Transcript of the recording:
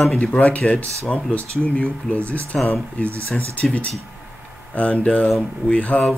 In the bracket 1 plus 2 mu plus this term is the sensitivity, and we have